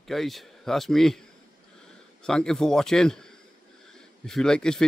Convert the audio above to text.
Guys, that's me. Thank you for watching. If you like this video,